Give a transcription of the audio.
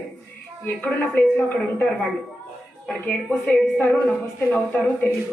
ఎక్కడున్న ప్లేస్లో అక్కడ ఉంటారు వాళ్ళు. వాళ్ళకి ఏడుపు వస్తే ఏడుస్తారు, నవ్వు వస్తే నవ్వుతారో తెలియదు.